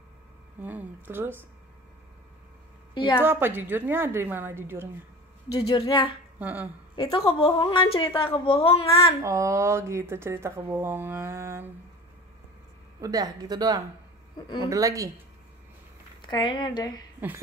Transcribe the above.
Terus? Iya. Itu apa jujurnya? Dari mana jujurnya? Jujurnya? Itu kebohongan, cerita kebohongan. Oh gitu, cerita kebohongan. Udah gitu doang. Udah lagi? Kayaknya deh.